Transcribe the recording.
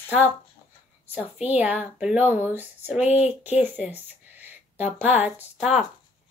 Stop. Sophia blows three kisses. The pot stop.